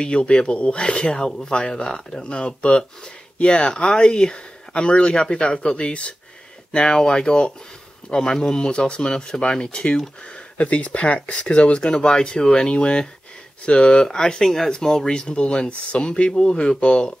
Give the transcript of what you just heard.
You'll be able to work it out via that, I don't know. But yeah, I'm really happy that I've got these. Now I got, or my mum was awesome enough to buy me two of these packs, because I was going to buy two anyway. So I think that's more reasonable than some people who have bought.